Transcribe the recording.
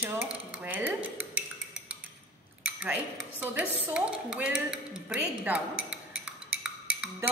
Well, right? So this soap will break down the